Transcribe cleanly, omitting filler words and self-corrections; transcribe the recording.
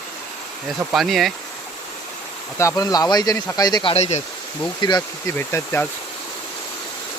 हे असं पाणी आहे. आता आपण लावायचे आणि सकाळी ते काढायचे आहेत. बघू किती किती भेटतात ते आज.